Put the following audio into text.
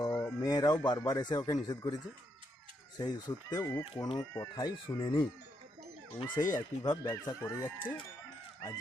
মেয়েরাও বারবার এসে ওকে নিষেধ করেছে, সেই সূত্রে ও কোনো কথাই শুনেনি। ও সেই একইভাবে ব্যবসা করে যাচ্ছে। আজ।